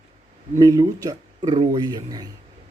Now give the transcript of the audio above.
ไม่รู้จะรวยยังไง